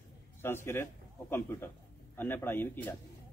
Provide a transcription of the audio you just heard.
संस्कृत और कंप्यूटर, अन्य पढ़ाई भी की जाती है।